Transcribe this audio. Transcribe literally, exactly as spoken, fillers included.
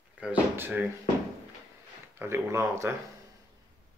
Goes into a little larder.